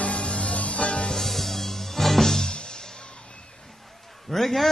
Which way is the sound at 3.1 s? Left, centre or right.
Left.